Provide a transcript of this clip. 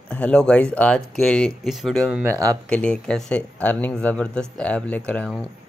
Hello guys, आज के इस वीडियो में मैं आपके लिए कैसे अर्निंग ज़बरदस्त ऐप लेकर आया हूँ।